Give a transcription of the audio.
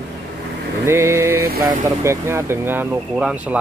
Ini planter bagnya dengan ukuran